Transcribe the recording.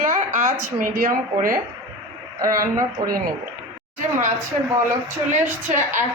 আঁচ মিডিয়াম করে রান্না করে নেব। যে মাছের বলক চলে এসছে।